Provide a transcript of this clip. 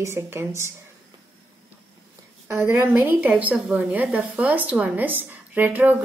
Seconds. There are many types of vernier. The first one is retrograde.